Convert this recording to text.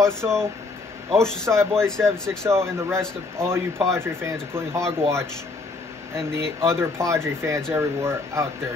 Also, Oceanside Boy 760 and the rest of all you Padre fans, including Hogwatch and the other Padre fans everywhere out there.